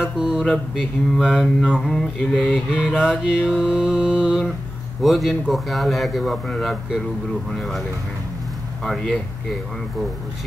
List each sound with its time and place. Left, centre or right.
0.0 s mantra: centre
0.7 s speech: centre
3.0 s mantra: centre
5.0 s speech: centre
8.8 s speech: centre